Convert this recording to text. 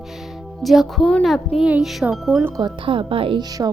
যখন আপনি এই সকল কথা বা এই